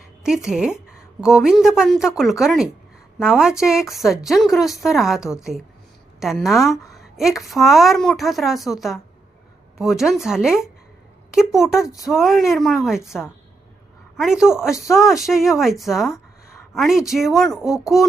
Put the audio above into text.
तिथे गोविंदपंत कुलकर्णी नावाचे एक सज्जन गृहस्थ राहत होते. त्यांना एक फार मोठा त्रास होता. भोजन झाले की पोटात ज्वळ निर्माण व्हायचा आणि तो असा असह्य व्हायचा आणि जेवण ओकून.